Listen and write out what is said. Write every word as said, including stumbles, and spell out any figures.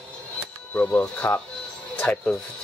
RoboCop type of